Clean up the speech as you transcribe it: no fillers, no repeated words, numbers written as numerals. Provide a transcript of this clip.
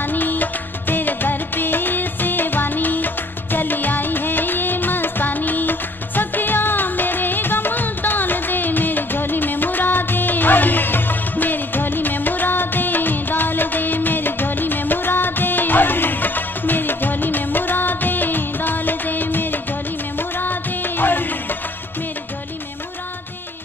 तेरे दर पे सेवानी चली आई है ये मस्तानी। सखिया मेरे गम डाल दे मेरी झोली में मुरादें, मेरी झोली में मुरादें डाल दे, मेरी झोली में मुरादें, मेरी झोली में मुरादें डाल दे, मेरी झोली में मुरादें, मेरी झोली में मुरादें।